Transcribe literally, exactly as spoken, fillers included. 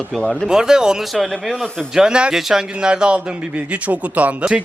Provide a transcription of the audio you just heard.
Atıyorlar değil mi? Bu arada onu söylemeyi unuttum. Caner geçen günlerde aldığım bir bilgi, çok utandım.